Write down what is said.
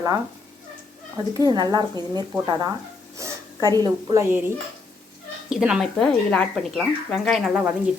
அதுக்கு நல்லாயிருக்கும். இதுமாரி போட்டால் தான் கறியில் உப்புலாம் ஏறி. இதை நம்ம இப்போ இதில் ஆட் பண்ணிக்கலாம். வெங்காயம் நல்லா வதங்கிடுச்சு.